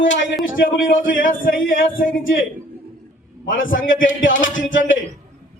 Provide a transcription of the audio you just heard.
Constable ఈ రోజు ASI నుంచి మన సంగతి ఏంటి ఆలోచించండి.